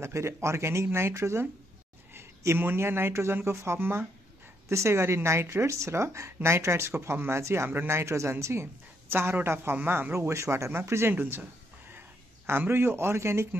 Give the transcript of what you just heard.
भन्दाखेरि organic nitrogen, ammonia नाइट्रोजनको फर्ममा, त्यसै गरी नाइट्रेट्स र नाइट्राइट्सको फर्ममा चाहिँ हाम्रो नाइट्रोजन चाहिँ चारवटा फर्ममा हाम्रो वेस्ट वाटरमा प्रेजेन्ट हुन्छ। हाम्रो यो अर्ग्यानिक।